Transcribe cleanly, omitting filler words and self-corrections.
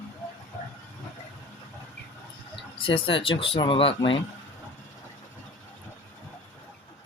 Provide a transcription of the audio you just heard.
Sesler için kusuruma bakmayın.